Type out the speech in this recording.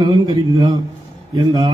நலன் கருதிதான் இந்த.